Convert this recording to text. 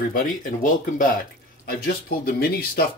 Everybody, and welcome back. I've just pulled the mini stuffed